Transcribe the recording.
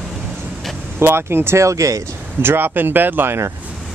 Locking tailgate, drop-in bed liner.